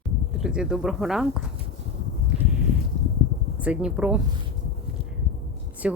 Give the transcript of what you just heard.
Друзі, доброго ранку. Це Дніпро.